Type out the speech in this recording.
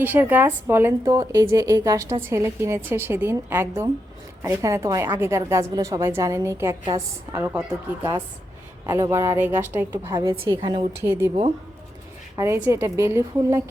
কিসের গাছ বলেন তো? এই যে এই গাছটা ছেলে কিনেছে সেদিন একদম। আর এখানে তো আগেকার গাছগুলো সবাই জানেনি, ক্যাকটাস আরও কত কি গাছ, অ্যালোভেরা। আর এই গাছটা একটু ভাবেছি এখানে উঠিয়ে দিব। আর এই যে এটা বেলি ফুল না।